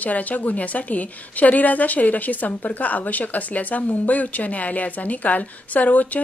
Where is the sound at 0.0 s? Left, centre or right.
Left.